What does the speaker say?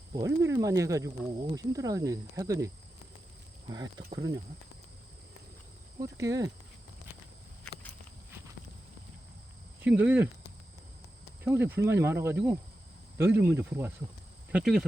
멀미를 많이 해가지고 힘들어하니 하더니, 아, 또 그러냐. 어떡해. 지금 너희들 평소에 불만이 많아가지고 너희들 먼저 보러 왔어. 저쪽에서.